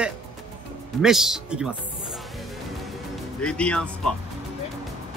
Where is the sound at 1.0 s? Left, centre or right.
Centre.